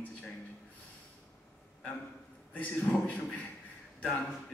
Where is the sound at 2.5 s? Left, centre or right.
Left.